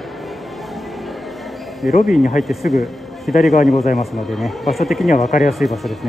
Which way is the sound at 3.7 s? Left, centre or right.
Left.